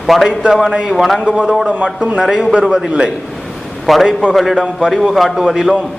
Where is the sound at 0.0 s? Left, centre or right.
Centre.